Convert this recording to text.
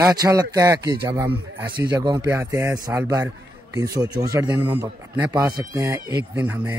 अच्छा लगता है कि जब हम ऐसी जगहों पे आते हैं, साल भर 364 दिन हम अपने पास रखते हैं, एक दिन हमें।